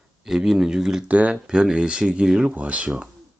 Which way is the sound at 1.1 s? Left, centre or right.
Right.